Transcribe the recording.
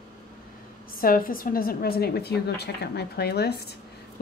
So if this one doesn't resonate with you, go check out my playlist.